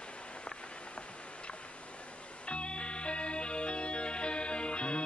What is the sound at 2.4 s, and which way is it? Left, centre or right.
Music, left.